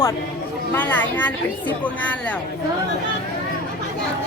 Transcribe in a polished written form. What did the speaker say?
วชมาหลายงานเป็น10กว่างานแล้ว